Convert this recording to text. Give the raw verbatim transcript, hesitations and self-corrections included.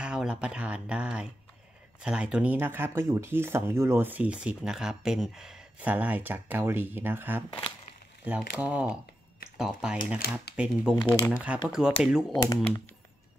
ข้าวรับประทานได้ สาหร่ายตัวนี้นะครับก็อยู่ที่สองยูโรสี่สิบนะครับ เป็นสาหร่ายจากเกาหลีนะครับ แล้วก็ ต่อไปนะครับเป็นบงบงนะครับ ก็คือว่าเป็นลูกอม